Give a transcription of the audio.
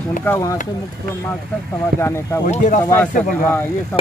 उनका वहाँ से मुख्य मार्ग तक सभा जाने का वो ये रास्ता ऐसे बन रहा है। ये सब।